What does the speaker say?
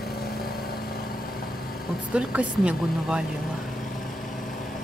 Вот столько снегу навалило.